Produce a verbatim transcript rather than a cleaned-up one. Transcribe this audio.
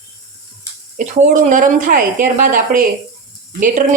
એ થોડું નરમ થાય ત્યારબાદ આપણે બેટરને.